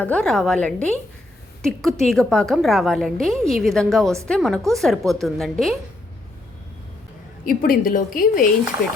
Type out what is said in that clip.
రావాలండి, తిక్కు తీగ పాకం రావాలండి. ఈ విధంగా వస్తే మనకు సరిపోతుందండి. ఇప్పుడు ఇందులోకి వేయించి.